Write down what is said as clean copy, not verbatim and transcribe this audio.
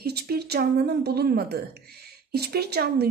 Hiçbir canlının bulunmadığı, hiçbir canlı.